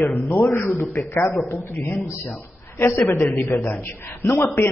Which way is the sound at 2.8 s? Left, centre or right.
Left.